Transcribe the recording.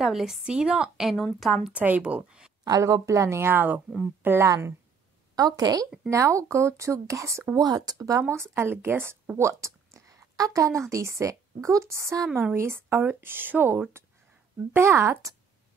Establecido en un timetable, algo planeado, un plan. Ok, now go to guess what. Vamos al guess what. Acá nos dice: "Good summaries are short, but"